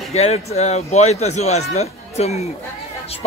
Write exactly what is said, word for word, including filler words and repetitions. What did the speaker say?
Geldbeute, sowas, ne? Zum